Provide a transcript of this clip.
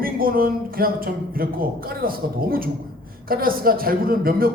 도밍고는 그냥 좀 그랬고 까레라스가 너무 좋은 거예요. 까레라스가 잘 부르는 몇몇.